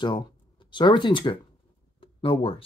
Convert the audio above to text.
So everything's good. No worries.